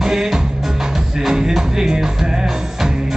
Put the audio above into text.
Yeah, say it is and say.